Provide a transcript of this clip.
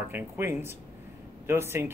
In Queens, those same